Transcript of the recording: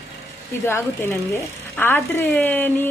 ಇದು ಆಗುತ್ತೆ ನಮಗೆ. ಆದರೆ ನೀವು.